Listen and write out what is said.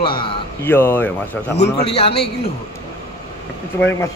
Iya, ya Mas, sak Mun liyane iki lho. Aku cuma Mas.